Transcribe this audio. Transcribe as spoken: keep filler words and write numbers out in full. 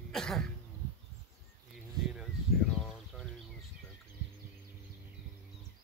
اهدنا الصراط المستقيم.